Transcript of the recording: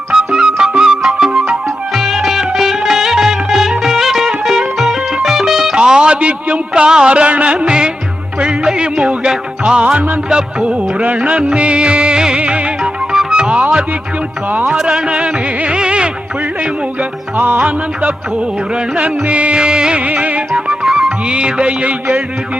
ஆதிக்கும் காரணனே பிள்ளை முக ஆனந்த பூரணனே. ஆதிக்கும் காரணனே பிள்ளை முக ஆனந்த பூரணனே. கீதையை எழுதி.